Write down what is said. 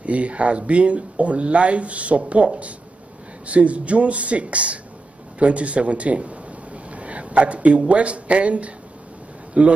He has been on life support since June 6, 2017, at a West End.